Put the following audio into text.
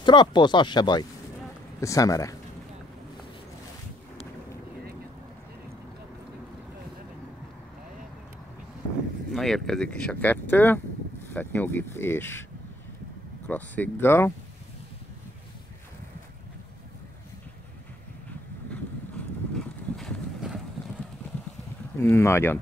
Trappolsz, az se baj. Szemere. Na, érkezik is a kettő, tehát nyugit és klasszikgal. Nagyon.